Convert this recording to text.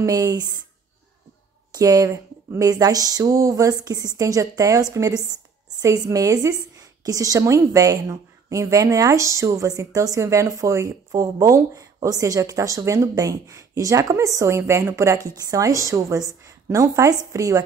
Mês que é mês das chuvas, que se estende até os primeiros 6 meses, que se chama inverno. O inverno é as chuvas, então se o inverno for bom, ou seja, que tá chovendo bem. E já começou o inverno por aqui, que são as chuvas. Não faz frio.